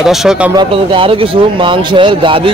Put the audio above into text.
দর্শক, আমরা আপনাদেরকে আরো কিছু মাংসের গাভী।